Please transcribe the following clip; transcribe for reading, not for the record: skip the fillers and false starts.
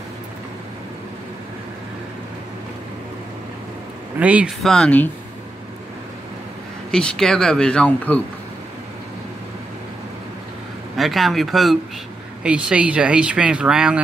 He's funny. He's scared of his own poop. Every time he poops, he sees it, he spins around.